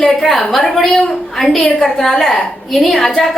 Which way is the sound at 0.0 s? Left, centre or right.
Centre.